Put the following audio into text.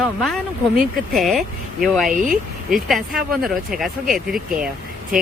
많은 고민 끝에 이 아이 일단 4번으로 제가 소개해 드릴게요.